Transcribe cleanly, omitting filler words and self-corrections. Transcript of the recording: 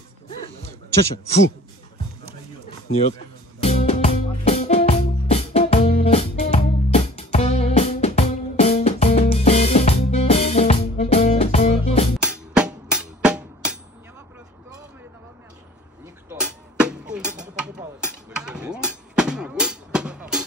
Чача, фу! Нет. У меня вопрос, кто мариновал мясо? Никто.